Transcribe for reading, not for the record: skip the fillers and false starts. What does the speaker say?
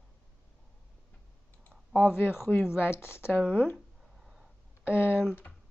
Obviously redstone.